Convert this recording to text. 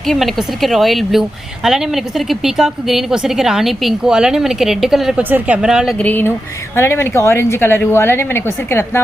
మనకి వచ్చరికి royal blue, అలానే మనకి వచ్చరికి పీకాక్ గ్రీన్కి వచ్చరికి రాణి పింక్, అలానే మనకి రెడ్ కలర్కి వచ్చేసరికి ఎమరాల్డ్ గ్రీను, అలానే మనకి ఆరెంజ్ కలరు, అలానే మనకి వచ్చరికి రత్న.